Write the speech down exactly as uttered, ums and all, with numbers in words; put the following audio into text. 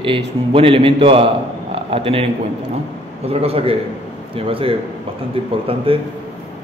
Es un buen elemento a, a tener en cuenta, ¿no? Otra cosa que, que me parece bastante importante.